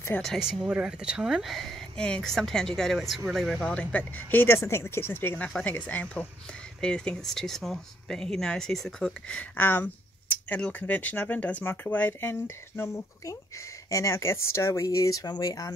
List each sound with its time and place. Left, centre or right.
0.4 s speech: centre
3.7 s speech: left
5.6 s speech: centre
9.6 s speech: left
13.8 s speech: left